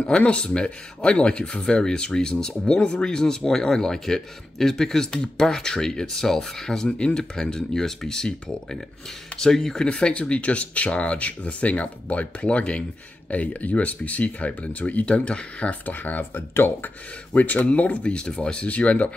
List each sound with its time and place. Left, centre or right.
0.0 s speech: left
9.4 s speech: centre
15.9 s speech: left